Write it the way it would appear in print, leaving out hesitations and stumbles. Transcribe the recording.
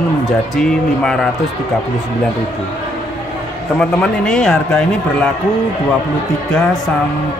Menjadi 539.000. Teman-teman, ini harga ini berlaku 23 sampai